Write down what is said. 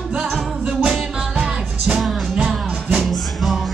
The way my life turned out this morning.